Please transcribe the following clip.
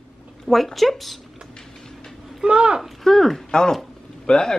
White chips? Mom. I don't know, but that